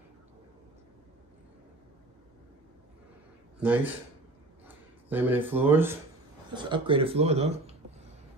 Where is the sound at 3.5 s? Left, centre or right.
Centre.